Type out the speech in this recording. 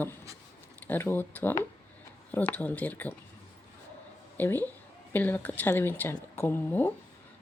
రుత్వం, రుత్వం దీర్ఘం. ఇవి పిల్లలకు చదివించండి. కొమ్ము.